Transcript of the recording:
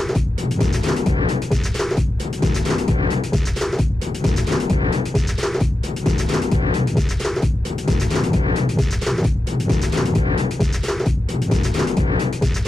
(no speech)